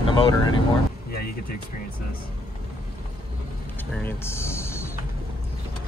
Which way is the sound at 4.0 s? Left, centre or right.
Centre.